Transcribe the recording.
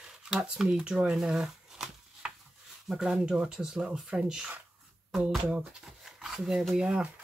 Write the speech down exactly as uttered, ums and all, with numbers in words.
That's me drawing a, my granddaughter's little French bulldog. So there we are.